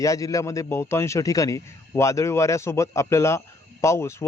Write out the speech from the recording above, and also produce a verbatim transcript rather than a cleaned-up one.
या जिल्ह्यामध्ये बहुतांश ठिकाणी वादळी वाऱ्यासोबत आपल्याला पाऊस.